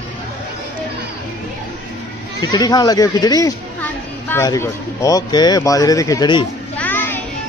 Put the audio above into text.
खिचड़ी खान लगे हो? खिचड़ी? हाँ जी। Very good. Okay, बाजरे दी खिचड़ी।